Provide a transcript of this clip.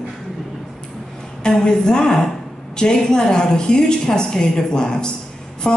And with that, Jake let out a huge cascade of laughs,